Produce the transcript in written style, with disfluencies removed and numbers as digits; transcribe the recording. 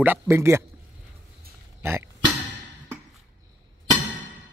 Đắp bên kia. Đấy.